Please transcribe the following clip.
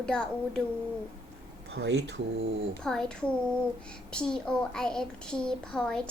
ดออูดู Point to. Point to P O I N T point.